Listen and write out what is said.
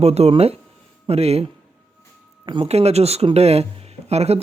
పోతూ ఉన్నాయి. మరి ముఖ్యంగా చూసుకుంటే అర్హత.